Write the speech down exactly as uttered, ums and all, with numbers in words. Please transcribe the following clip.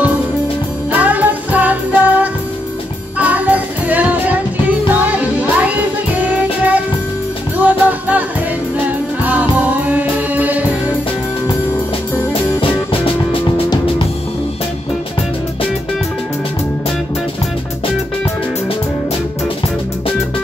Alles anders, alles irgendwie neu. Die Reise geht jetzt nur noch nach innen, ahoi.